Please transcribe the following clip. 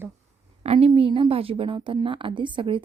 आणि मी ना भाजी बनवताना आधीच सगळी.